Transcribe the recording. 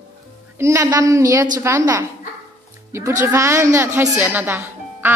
那你要吃饭的，你不吃饭那太咸了的。啊。